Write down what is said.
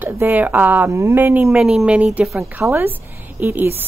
There are many, many, many different colors. It is